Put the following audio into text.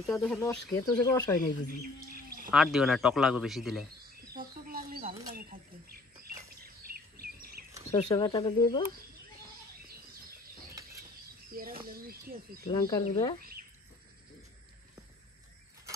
রস খেয়ে তো রস হয় নাই বুঝি। আর দিও না, টক লাগবে বেশি দিলে। সর্ষে বাটাটা দিয়ে দেবো, লঙ্কার গুঁড়া।